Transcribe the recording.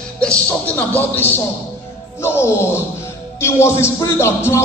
There's something about this song. No, it was the spirit that traveled.